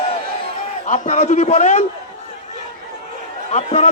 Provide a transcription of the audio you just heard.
আপনারা যদি বলেন, আপনারা।